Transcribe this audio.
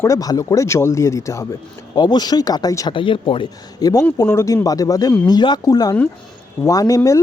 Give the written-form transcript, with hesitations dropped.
করে ভালো করে জল দিয়ে দিতে হবে, অবশ্যই কাটাই ছাঁটাইয়ের পরে। এবং 15 দিন বাদে বাদে মিরাকুলান 1 ml।